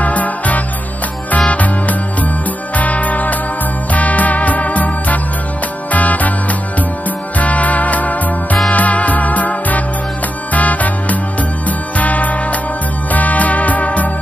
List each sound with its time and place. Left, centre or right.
0.0 s music: left
7.3 s music: left